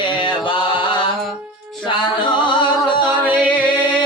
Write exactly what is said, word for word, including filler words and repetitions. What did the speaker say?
বা।